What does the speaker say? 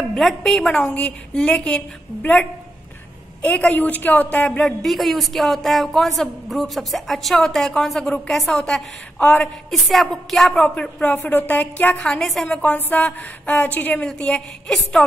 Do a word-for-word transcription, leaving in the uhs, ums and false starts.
Blood पे ही बनाऊंगी, लेकिन ब्लड ए का यूज क्या होता है, ब्लड बी का यूज क्या होता है, कौन सा ग्रुप सबसे अच्छा होता है, कौन सा ग्रुप कैसा होता है और इससे आपको क्या प्रॉफिट प्रॉफिट होता है, क्या खाने से हमें कौन सा चीज़ें मिलती है, इस टॉपिक।